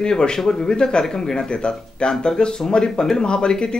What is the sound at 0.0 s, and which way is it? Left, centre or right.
A woman's voice, left.